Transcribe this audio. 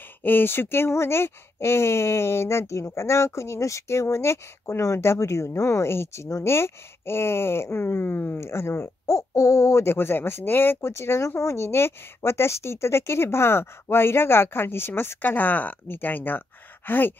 主権をね、なんていうのかな、国の主権をね、この W の H のね、おでございますね。こちらの方にね、渡していただければ、ワイらが管理しますから、みたいな。はい。